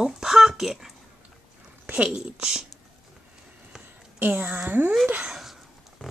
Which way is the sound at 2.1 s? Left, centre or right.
Centre.